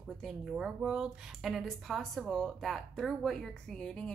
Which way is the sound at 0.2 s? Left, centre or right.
Centre.